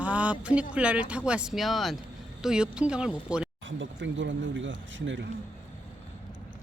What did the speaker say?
아, 푸니쿨라를 타고 왔으면 또 이 풍경을 못 보네. 한 바퀴 뺑 돌았네 우리가 시내를.